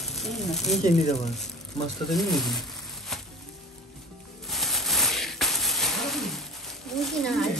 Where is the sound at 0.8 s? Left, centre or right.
Left.